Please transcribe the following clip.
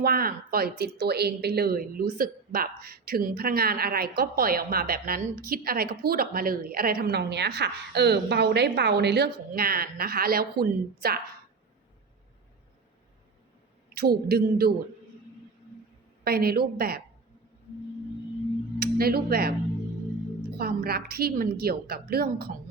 ว่างๆ ปล่อยจิตตัวเองไปเลย รู้สึกแบบถึงพลังงานอะไรก็ปล่อยออกมาแบบนั้น คิดอะไรก็พูดออกมาเลย อะไรทำนองเนี้ยค่ะ เออ เบาได้เบาในเรื่องของงานนะคะ แล้วคุณจะถูกดึงดูด ไปในรูปแบบความรักที่มันเกี่ยวกับเรื่องของ